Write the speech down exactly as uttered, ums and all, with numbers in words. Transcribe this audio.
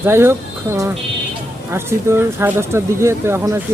যাই হোক, আসছি তো সাড়ে দশটার দিকে, তো এখন আর কি।